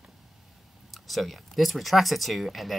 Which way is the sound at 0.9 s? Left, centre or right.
Centre.